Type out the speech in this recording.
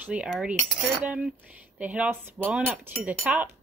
Actually already stirred them. They had all swollen up to the top.